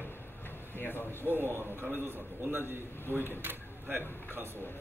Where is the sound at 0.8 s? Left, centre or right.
Left.